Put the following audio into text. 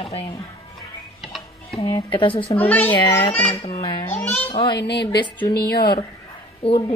Apa ini? Kita susun dulu ya, teman-teman. Oh, ini Best Junior U.